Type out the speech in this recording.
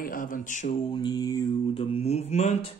I haven't shown you the movement.